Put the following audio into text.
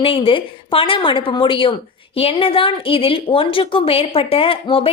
இணைந்து பணம் அனுப்ப முடியும். என்னதான் இதில் ஒன்றுக்கும் மேற்பட்ட மொபைல்.